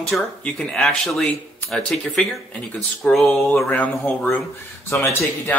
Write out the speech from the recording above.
Tour, you can actually take your finger and you can scroll around the whole room. So I'm going to take you down.